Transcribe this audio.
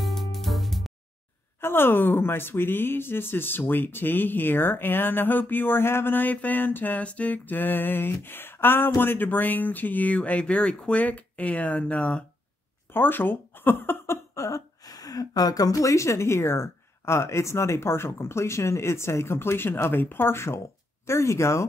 Hello, my sweeties. This is Sweet Tea here, and I hope you are having a fantastic day. I wanted to bring to you a very quick and partial completion here. It's not a partial completion. It's a completion of a partial. There you go.